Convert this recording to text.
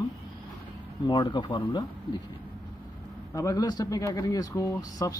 Mod का formula लिखें। अब अगले स्टेप में क्या करेंगे, इसको सब।